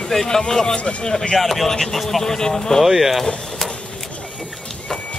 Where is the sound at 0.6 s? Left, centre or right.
Left.